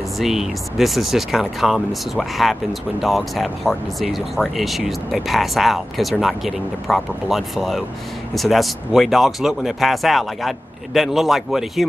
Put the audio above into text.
Disease. This is just kind of common. This is what happens when dogs have heart disease or heart issues. They pass out because they're not getting the proper blood flow. And so that's the way dogs look when they pass out. Like, it doesn't look like what a human